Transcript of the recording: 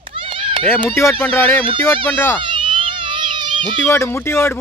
ஏ முட்டி ஓட் பண்றா, டேய் முட்டி ஓட் பண்றா, முட்டி ஓடு முட்டி ஓடு.